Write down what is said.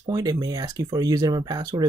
Point, it may ask you for a username and password.